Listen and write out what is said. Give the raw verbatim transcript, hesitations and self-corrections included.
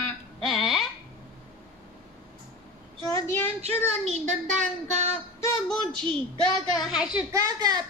哎，昨天吃了你的蛋糕，对不起，哥哥还是哥哥。